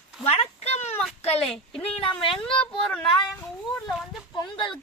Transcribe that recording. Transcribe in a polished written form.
வணக்கம் மக்களே, இன்னைக்கு நம்ம எங்க போறோம்னா எங்க ஊர்ல வந்து பொங்கலுக்கு.